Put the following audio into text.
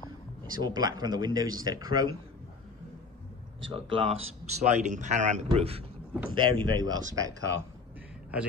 It's all black around the windows instead of chrome. It's got a glass sliding panoramic roof. Very, very well spec car. Has